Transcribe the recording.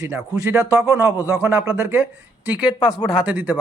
না, খুশিটা তখন হব যখন আপনাদেরকে টিকিট পাসপোর্ট হাতে দিতে পারব।